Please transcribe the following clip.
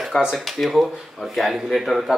अटका सकते हो और कैलकुलेटर का।